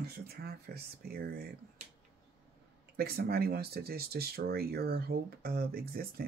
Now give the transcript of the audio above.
It's a time for spirit. Like somebody wants to just destroy your hope of existence.